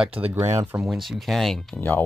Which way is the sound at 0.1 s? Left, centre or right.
Right.